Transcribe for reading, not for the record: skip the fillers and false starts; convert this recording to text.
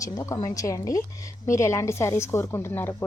నచ్చిందో కామెంట్ చేయండి. మీరు ఎలాంటి శారీస్ కోరుకుంటున్నారో కూడా.